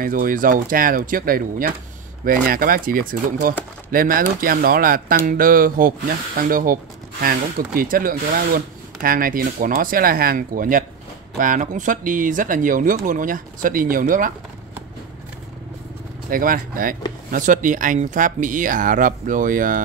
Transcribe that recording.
Rồi dầu cha dầu chiếc đầy đủ nhá. Về nhà các bác chỉ việc sử dụng thôi. Lên mã giúp cho em đó là tăng đơ hộp nhá, tăng đơ hộp. Hàng cũng cực kỳ chất lượng cho các bác luôn. Hàng này thì của nó sẽ là hàng của Nhật và nó cũng xuất đi rất là nhiều nước luôn các nhá, xuất đi nhiều nước lắm. Đây các bác này, đấy, nó xuất đi Anh, Pháp, Mỹ, Ả Rập rồi.